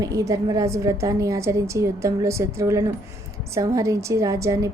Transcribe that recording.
ఈ ధర్మరాజు వ్రతాన్ని ఆచరించి యుద్ధంలో శత్రువులను సంహరించి రాజ్యాన్ని.